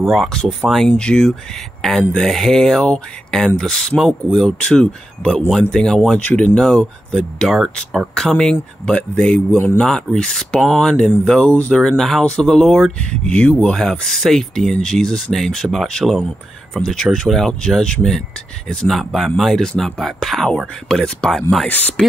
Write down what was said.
Rocks will find you, and the hail and the smoke will too. But one thing I want you to know, the darts are coming, but they will not respond. And those that are in the house of the Lord, you will have safety in Jesus' name. Shabbat Shalom from the Church Without Judgment. It's not by might, it's not by power, but it's by my spirit.